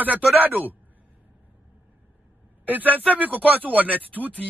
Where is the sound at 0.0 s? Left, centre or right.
Right.